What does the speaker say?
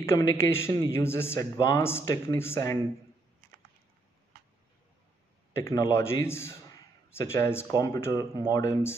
Telecommunication uses advanced techniques and technologies such as computer modems,